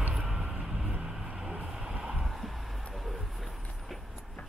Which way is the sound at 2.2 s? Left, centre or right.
Centre.